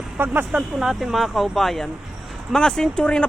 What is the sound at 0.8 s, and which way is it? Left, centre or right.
A man's voice, centre.